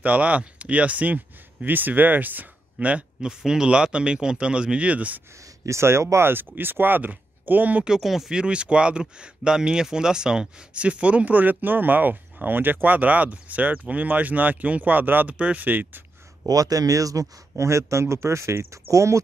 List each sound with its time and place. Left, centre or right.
0.0 s speech: right
3.2 s speech: centre; by 5.2 s right
5.7 s speech: right
6.3 s speech: right
8.0 s speech: centre
8.3 s speech: centre; by 15.2 s right
15.2 s speech: right
17.1 s speech: right